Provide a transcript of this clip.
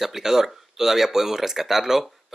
Aplicador. Todavía podemos rescatarlo.